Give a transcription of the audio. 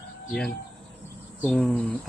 Yan. Kung